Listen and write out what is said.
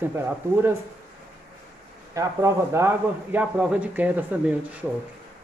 Temperaturas, é a prova d'água e a prova de quedas também, anti-choque.